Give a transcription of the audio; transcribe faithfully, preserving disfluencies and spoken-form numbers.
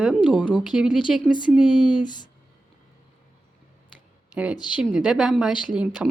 Doğru okuyabilecek misiniz? Evet, şimdi de ben başlayayım. Tamam.